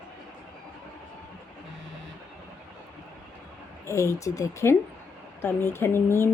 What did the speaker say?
এই যে দেখেন, তো আমি এখানে নিয়ে।